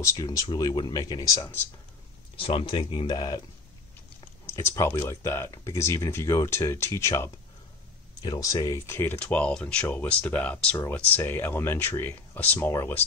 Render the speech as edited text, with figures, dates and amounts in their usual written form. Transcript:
Students really wouldn't make any sense. So I'm thinking that it's probably like that, because even if you go to TeachHub, it'll say K to 12 and show a list of apps, or let's say elementary, a smaller list.